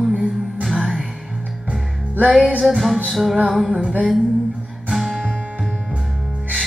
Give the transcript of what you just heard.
Light, lazy boats around the bend.